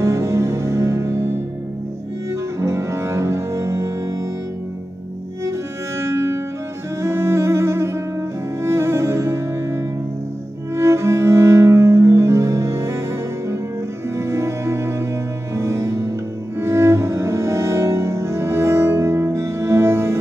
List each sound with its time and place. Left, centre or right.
0.0 s music: right
2.6 s cello: right
5.9 s music: right
10.7 s cello: right
14.1 s music: right
16.5 s cello: right